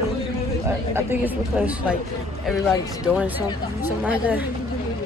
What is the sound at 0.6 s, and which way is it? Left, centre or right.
Speech, centre.